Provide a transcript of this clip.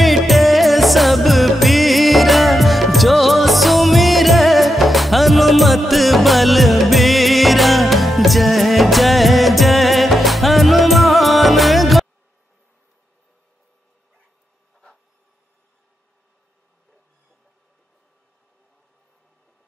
मिटे सब पीरा, जो सुमिरे हनुमत बलबीरा। जय जय जय हनुमान।